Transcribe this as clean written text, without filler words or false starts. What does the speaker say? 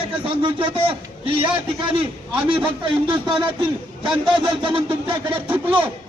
सांगू इच्छितो की या ठिकाणी आम्ही फक्त हिंदुस्थानातील जनता जर जमून तुमच्याकडे चुकलो.